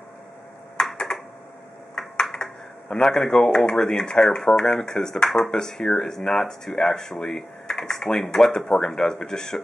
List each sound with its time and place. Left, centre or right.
0.9 s computer keyboard: centre
2.0 s a sound: centre
2.9 s speech: centre